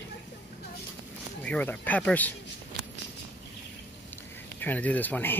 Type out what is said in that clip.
We're here with our peppers. Trying to do this one